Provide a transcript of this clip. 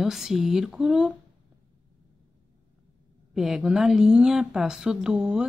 Meu círculo, pego na linha, passo duas.